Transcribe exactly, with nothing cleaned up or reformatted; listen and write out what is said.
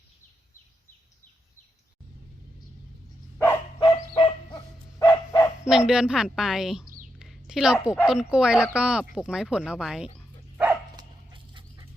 หนึ่งเดือนผ่านไป ที่เราปลูกต้นกล้วยแล้วก็ปลูกไม้ผลเอาไว้